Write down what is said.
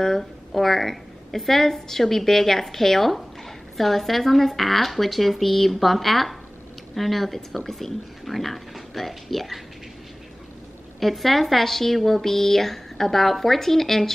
Or it says she'll be big as kale. So it says on this app, which is the Bump app. I don't know if it's focusing or not, but yeah. It says that she will be about 14 inches.